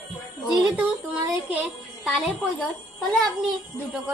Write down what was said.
যেহেতু তোমাদেরকে তালের প্রয়োজন, তাহলে আপনি দুটো।